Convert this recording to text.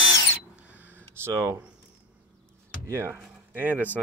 So, yeah, and it's